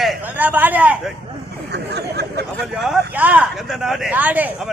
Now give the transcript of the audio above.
சொல்றா பாடு. அவள் யார்? யார்? எந்த நாடு? நாடு. அவள்.